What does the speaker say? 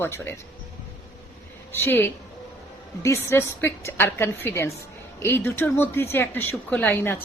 বছরের। সে ডিসরেসপেক্ট আর কনফিডেন্স, এই দুটোর মধ্যে যে একটা সূক্ষ্ম লাইন আছে।